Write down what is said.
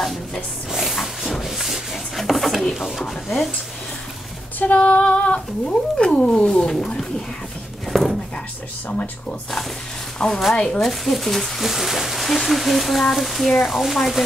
This way, actually, so you guys can see a lot of it. Ta-da! Ooh, what do we have here? Oh my gosh, there's so much cool stuff. All right, let's get these pieces of tissue paper out of here. Oh my goodness.